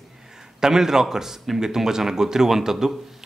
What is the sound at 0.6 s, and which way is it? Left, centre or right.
A man's voice, centre.